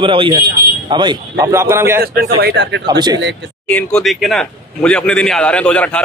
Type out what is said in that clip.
मेरा वही है। हाँ भाई, आपका नाम क्या है? अभिषेक। इनको देख के ना मुझे अपने दिन याद आ रहे हैं 2018।